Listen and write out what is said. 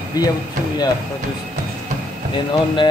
VO2, yeah, produced. And on